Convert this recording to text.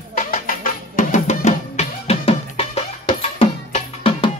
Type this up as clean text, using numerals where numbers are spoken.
(no speech)